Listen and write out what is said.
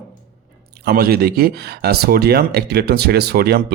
আমরা যদি দেখি সোডিয়াম একটি ইলেকট্রন ছেড়ে সোডিয়াম।